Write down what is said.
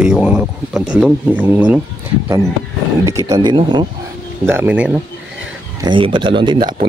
Yung pantalon, yung ano, dikitan din, no? Oh, dami na yan, no? Yung pantalon din, napon.